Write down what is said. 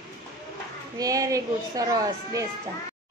Very good, સરસ, બેસ જા.